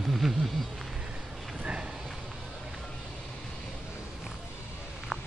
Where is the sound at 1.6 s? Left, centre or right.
Right.